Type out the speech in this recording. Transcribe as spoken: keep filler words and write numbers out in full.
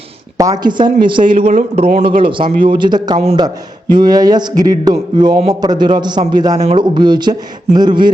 പാകിസ്ഥാൻ മിസൈലുകളും ഡ്രോണുകളും സംയോജിത counter U A S ഗ്രിഡും വ്യോമ പ്രതിരോധ സംവിധാനങ്ങളും ഉപയോഗിച്ച് നിർവീര്യമാ.